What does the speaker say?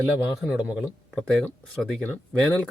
എല്ലാ വാഹന ഉടമകളും പ്രത്യേകം ശ്രദ്ധിക്കണം. വേനൽ.